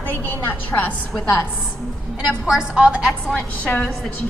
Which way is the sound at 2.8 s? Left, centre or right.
Right.